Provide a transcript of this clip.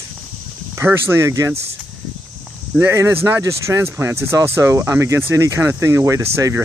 Personally against, and it's not just transplants, it's also I'm against any kind of thing, a way to save your